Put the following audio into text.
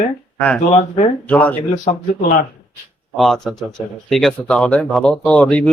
হ্যাঁ। জল আসবে, জল আসবে। এগুলো সবগুলো তোলা আসবে। ও আচ্ছা আচ্ছা আচ্ছা, ঠিক আছে, তাহলে ভালো। তো রিভিউ।